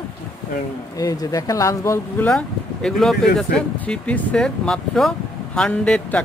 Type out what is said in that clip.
এই যে দেখেন লাঞ্চ বক্সগুলা, এগুলো পেয়ে যাচ্ছেন 3 পিস সেট মাত্র 100 টাকা।